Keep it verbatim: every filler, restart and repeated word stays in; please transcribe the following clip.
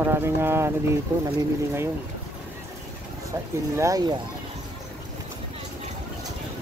Maraming uh, ano dito, namimili ngayon sa Ilaya.